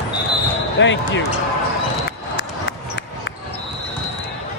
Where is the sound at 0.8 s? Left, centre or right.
Left.